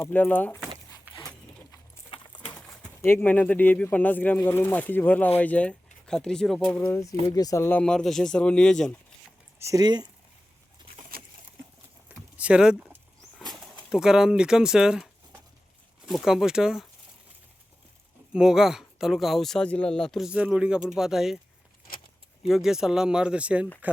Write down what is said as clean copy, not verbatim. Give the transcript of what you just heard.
आपल्याला एक महिन्यानंतर DAP 50 gram घालून मातीची भर लावायची आहे. खात्रीशीर रोपाबरोबरच योग्य सल्ला, मार्गदर्शन, सर्व नियोजन श्री शरद तुकाराम निकम सर, मुक्काम पोस्ट मोगा, तालुका औसा, जिल्हा लातूरचं लोडिंग आपण पाहत आहे. योग्य सल्ला, मार्गदर्शन.